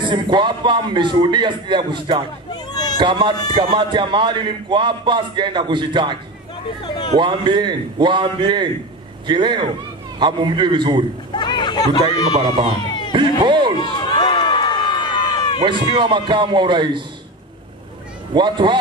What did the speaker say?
Mko hapa mmeshuhudia, sijaenda kushitaki. Kamati ya maadili mko hapa, sijaenda kushitaki. Waambieni, waambieni kileo hamumjui vizuri, tutaimba barabara. Peoples. Mheshimiwa Makamu wa Urais, watu.